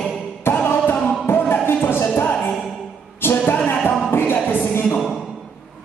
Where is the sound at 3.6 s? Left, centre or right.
Left.